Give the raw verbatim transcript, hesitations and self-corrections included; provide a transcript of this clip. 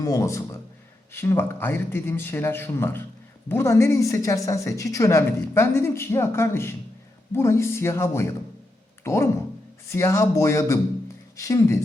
Olasılığı. Şimdi bak, ayrıt dediğimiz şeyler şunlar. Burada nereyi seçersen seç, hiç önemli değil. Ben dedim ki ya kardeşim, burayı siyaha boyadım. Doğru mu? Siyaha boyadım. Şimdi.